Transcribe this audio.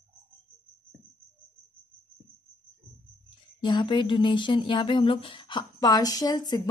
यहाँ पे डोनेशन, यहाँ पे हम लोग पार्शियल सिग्मा।